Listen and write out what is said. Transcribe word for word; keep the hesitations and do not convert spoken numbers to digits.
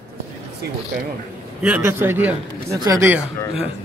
See what's going on. Yeah, that's the idea. That's the idea.